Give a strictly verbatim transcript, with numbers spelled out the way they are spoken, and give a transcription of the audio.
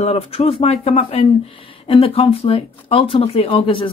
A lot of truth might come up in, in the conflict. Ultimately, August is